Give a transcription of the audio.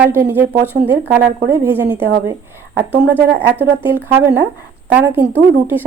পাল্টে নিজের পছন্দের কালার করে ভেজে নিতে হবে। আর তোমরা যারা এতটা তেল খাবে না তারা কিন্তু রুটির।